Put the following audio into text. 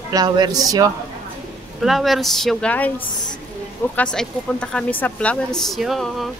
Flower show. Flower show, guys. Bukas ay pupunta kami sa flower show.